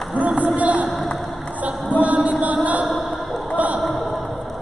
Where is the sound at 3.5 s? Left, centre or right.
Right.